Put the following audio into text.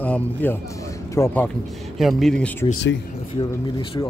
Yeah, 2-hour parking. Here on Meeting Street, see, if you're on Meeting Street.